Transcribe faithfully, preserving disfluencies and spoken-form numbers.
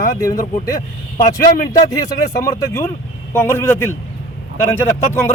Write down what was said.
देवेंद्र कोठे पाचव्या मिनिटात हे सगळे समर्थक घेऊन काँग्रेसमध्ये जातील, कारण त्यांच्या रक्तात काँग्रेस.